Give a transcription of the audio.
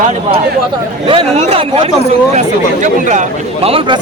మమ్మల్ని.